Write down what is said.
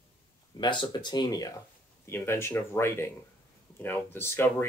Mesopotamia, the invention of writing, you know, discovery